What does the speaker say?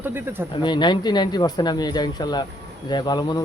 দিতে চাচ্ছেন? আমি 90% আমি এটা ইনশাল্লাহ যে ভালো মনে।